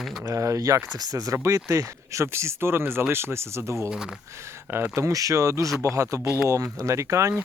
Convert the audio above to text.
Як це все зробити, щоб всі сторони залишилися задоволеними. Тому що дуже багато було нарікань.